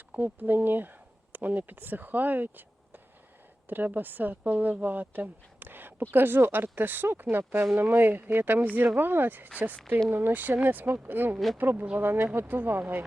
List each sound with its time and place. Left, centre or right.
0.1 s speech: right